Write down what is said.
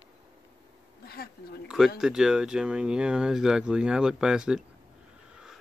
That happens when you're young. Quick to judge. I mean, yeah, exactly. I look past it.